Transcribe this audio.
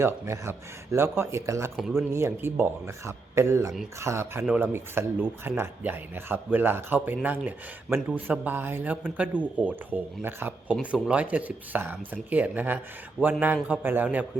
อกนะครับ แล้วก็เอกลักษณ์ของรุ่นนี้อย่างที่บอกนะครับ เป็นหลังคา panoramic sunroof ขนาดใหญ่นะครับ เวลาเข้าไปนั่งเนี่ย มันดูสบายแล้วมันก็ดูโอ่โถงนะครับ ผมสูง 173 สังเกตนะฮะ ว่านั่งเข้าไปแล้วเนี่ย